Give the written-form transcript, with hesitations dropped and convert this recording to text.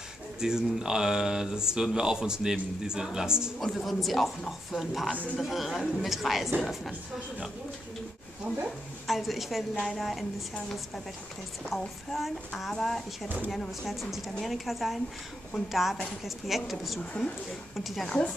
Das würden wir auf uns nehmen, diese Last. Und wir würden sie auch noch für ein paar andere Mitreisen öffnen. Ja. Also ich werde leider Ende des Jahres bei Better Place aufhören, aber ich werde von Januar bis März in Südamerika sein und da Better Place Projekte besuchen und die dann auch.